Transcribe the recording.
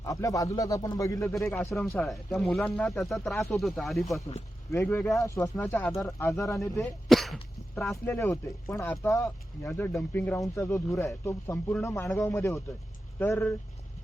आपल्या बाजूलाच आपण बघितलं तर एक आश्रमशाळा आहे. त्या मुलांना त्याचा त्रास होत होता आधीपासून, वेगवेगळ्या श्वसनाच्या आजाराने ते त्रासलेले होते. पण आता या जो डम्पिंग ग्राउंडचा जो धूर आहे तो संपूर्ण माणगावमध्ये होतोय. तर.